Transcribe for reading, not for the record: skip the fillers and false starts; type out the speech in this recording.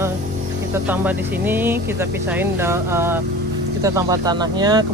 Kita tambah di sini, kita pisahin, kita tambah tanahnya.